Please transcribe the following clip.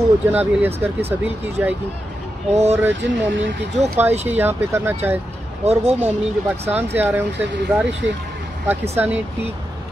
जनाब अली असगर की सबील की जाएगी। और जिन मोमिनीन की जो ख्वाहिश है यहाँ पे करना चाहे, और वो मोमिनीन जो पाकिस्तान से आ रहे हैं उनसे गुजारिश है पाकिस्तानी टी।